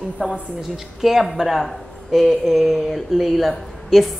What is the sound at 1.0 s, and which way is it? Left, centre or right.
Speech, centre.